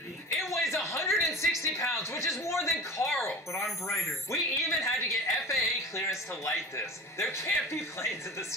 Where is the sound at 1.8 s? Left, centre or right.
Left.